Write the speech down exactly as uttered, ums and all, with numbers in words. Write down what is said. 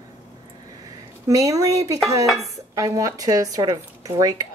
Mainly because I want to sort of break